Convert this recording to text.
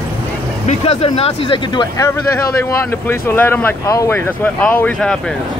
Because they're Nazis, they can do whatever the hell they want and the police will let them, like always. That's what always happens.